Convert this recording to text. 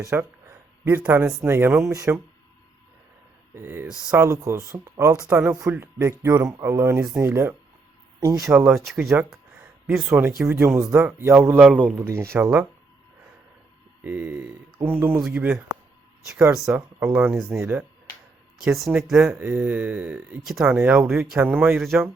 Arkadaşlar. Bir tanesinde yanılmışım. Sağlık olsun. 6 tane full bekliyorum Allah'ın izniyle. İnşallah çıkacak. Bir sonraki videomuzda yavrularla olur inşallah. Umduğumuz gibi çıkarsa Allah'ın izniyle kesinlikle iki tane yavruyu kendime ayıracağım.